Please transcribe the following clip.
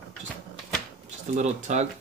Just a little tug.